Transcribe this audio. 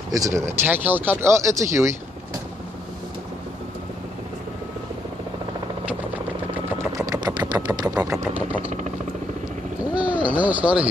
Is it an attack helicopter? Oh, it's a Huey. Oh, no, it's not a Huey.